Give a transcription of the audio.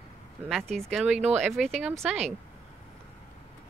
Matthew's going to ignore everything I'm saying.